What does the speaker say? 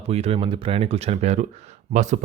20 మంది ప్రయాణికులు చనిపోయారు. బస్సు.